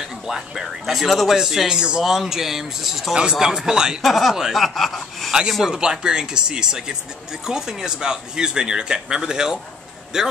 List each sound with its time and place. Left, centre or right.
0.3 s a man's voice: centre
4.0 s speech: centre
5.7 s a man's voice: centre